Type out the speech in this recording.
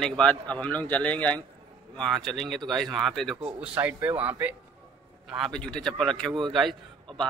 के बाद अब हम लोग चलेंगे वहाँ चलेंगे। तो गाइस वहाँ पे देखो उस साइड पे वहाँ पे जूते चप्पल रखे हुए गाइस। और।